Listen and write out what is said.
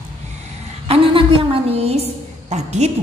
Anak-anakku yang manis, tadi Bu